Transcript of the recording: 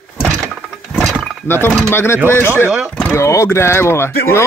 Na tom magnetu je ještě... Jo, kde, vole? Jo.